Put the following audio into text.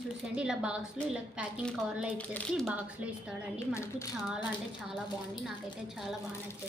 చూసేయండి, ఇలా బాక్స్లో ఇలా ప్యాకింగ్ కవర్లో ఇచ్చేసి బాక్స్లో ఇస్తాడండి మనకు. చాలా అంటే చాలా బాగుంది, నాకైతే చాలా బాగా నచ్చేసింది.